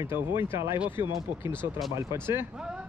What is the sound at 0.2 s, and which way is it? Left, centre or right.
Speech, right.